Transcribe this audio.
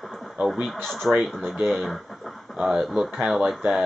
a week straight in the game. It looked kind of like that.